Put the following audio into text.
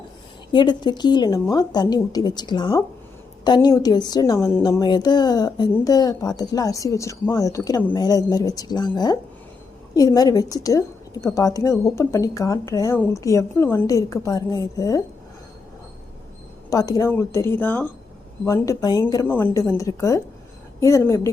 எடுத்து கீழே நம்ம தண்ணி ஊற்றி வச்சுக்கலாம். தண்ணி ஊற்றி வச்சுட்டு நம்ம எந்த பாத்திரத்தில் அரிசி வச்சுருக்கோமோ அதை தூக்கி நம்ம மேலே இது மாதிரி வச்சுக்கலாங்க. இது மாதிரி வச்சுட்டு இப்போ பார்த்தீங்கன்னா ஓப்பன் பண்ணி காட்டுறேன் உங்களுக்கு எவ்வளோ வண்டு இருக்குது பாருங்கள். இது பார்த்தீங்கன்னா உங்களுக்கு தெரியுதா? வண்டு பயங்கரமாக வண்டு வந்திருக்கு. இதை நம்ம எப்படி